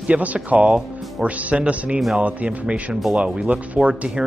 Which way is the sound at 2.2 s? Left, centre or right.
Right.